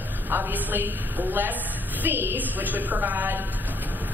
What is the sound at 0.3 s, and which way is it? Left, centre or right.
A woman's voice, right.